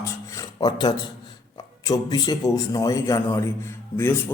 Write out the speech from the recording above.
অর্থাৎ 24শে পৌষ 9 জানুয়ারি বৃহস্পতি।